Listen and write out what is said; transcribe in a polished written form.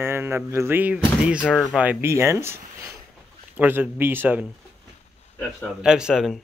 And I believe these are by BNs. Or is it B7? F7. F7.